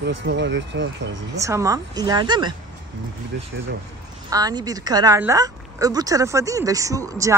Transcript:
Burası normal restoran tarzında. Tamam. İleride mi? Bir de şey de var. Ani bir kararla öbür tarafa değil de şu